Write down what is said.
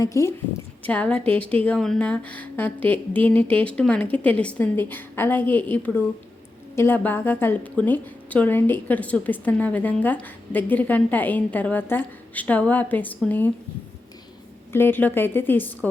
మనకి చాలా టేస్టీగా ఉన్న దీని టేస్ట్ మనకి తెలుస్తుంది. అలాగే ఇప్పుడు ఇలా బాగా కలుపుకుని చూడండి, ఇక్కడ చూపిస్తున్న విధంగా దగ్గరికంట అయిన తర్వాత స్టవ్ ఆపేసుకుని ప్లేట్లోకి అయితే తీసుకోవాలి.